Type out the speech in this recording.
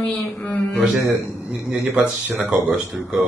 No właśnie nie patrzy się na kogoś, tylko.